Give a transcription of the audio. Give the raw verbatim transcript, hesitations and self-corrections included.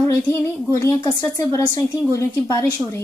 हो रही थी, यानी गोलियां कसरत से बरस रही थी, गोलियों की बारिश हो रही।